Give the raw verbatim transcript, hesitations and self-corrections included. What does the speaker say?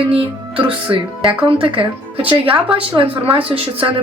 Труси. Як вам таке? Хоча я бачила інформацію, що це не